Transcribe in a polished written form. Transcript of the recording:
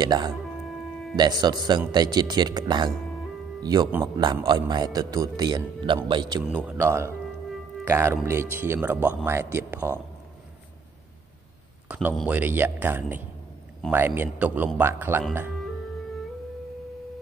ដើម ដែលសុទ្ធសឹងតែជាធាតុក្តៅ យកមកដាំឲ្យម៉ែទទួលទាន ដើម្បីជំនួសដល់ការរំលាយឈាមរបស់ម៉ែទៀតផង។ ក្នុងមួយរយៈកាលនេះ ម៉ែមានទុក្ខលំបាកខ្លាំងណាស់។